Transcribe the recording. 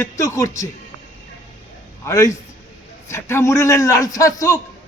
নৃত্য করছে। আর ওই স্যাটা মুরেলের লাল শাসক।